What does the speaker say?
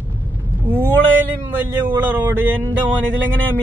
ഊളയിലും വലിയ ഊള റോഡ്. എന്റെ മോൻ, ഇതിലെങ്ങനെയാ?